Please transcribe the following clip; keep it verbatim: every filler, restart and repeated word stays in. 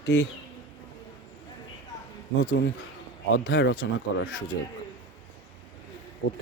একটি নতুন অধ্যায় রচনা করার সুযোগ।